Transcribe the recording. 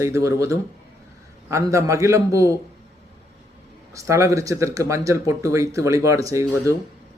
செய்து வருவதும், அந்த மகிழம்பூ ஸ்தல விருட்சத்திற்கு மஞ்சள் பொட்டு வைத்து வழிபாடு செய்வதும்.